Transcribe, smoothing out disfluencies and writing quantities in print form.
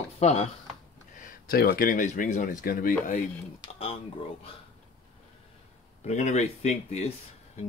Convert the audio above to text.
Far. Tell you what, getting these rings on is going to be a mongrel. But I'm going to rethink this and